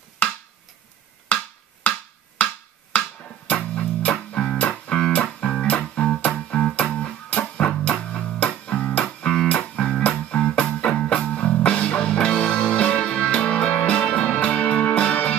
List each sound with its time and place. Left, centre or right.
0.2 s a sound: left
1.3 s wood block: left
4.6 s music: left